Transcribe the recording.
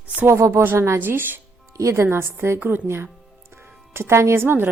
Słowo Boże na dziś, 11 grudnia. Czytanie z Mądrości.